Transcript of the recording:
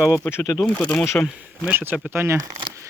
Цікаво почути думку, тому що ми ще це питання.